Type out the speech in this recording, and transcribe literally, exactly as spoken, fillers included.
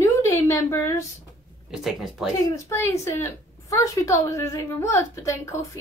New Day members is taking his place. Taking his place, and at first we thought it was Xavier Woods, but then Kofi.